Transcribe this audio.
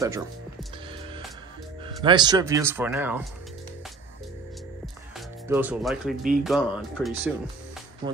Bedroom. Nice strip views for now. Those will likely be gone pretty soon.